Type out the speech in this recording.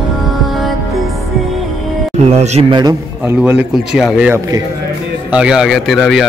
लो जी madam, आलू वाले कुलचे आ गए आपके। आ गया, आ गया, तेरा भी आ।